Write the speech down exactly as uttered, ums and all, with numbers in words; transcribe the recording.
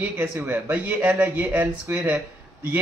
ये कैसे हुआ है भाई? ये एल है, ये एल स्क्वायर है, ये।